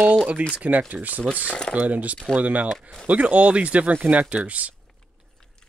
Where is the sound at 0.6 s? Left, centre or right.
Right.